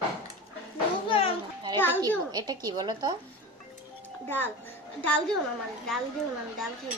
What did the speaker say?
আর এটা কি বলো তো? ডাল, ডাল দিও না, মানে ডাল দিও না, আমি ডাল খাই।